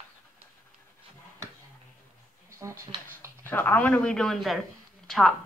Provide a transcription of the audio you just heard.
So I'm going to be doing the top.